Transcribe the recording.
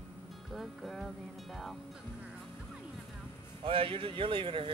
Good girl, Annabelle. Good girl. Come on, Annabelle. Oh yeah, you're leaving her here.